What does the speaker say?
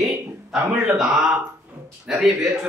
தமிழ்ல தான் நிறைய வேர்ச்சொல்.